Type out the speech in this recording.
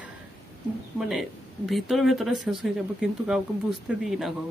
মানে ভেতরে ভেতরে শেষ হয়ে যাবো, কিন্তু কাউকে বুঝতে দিই না।